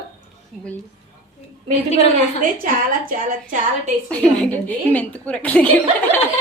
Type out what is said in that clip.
మెంతికూర వేస్తే చాలా చాలా చాలా టేస్టీగా ఉంటుంది. మెంతికూర.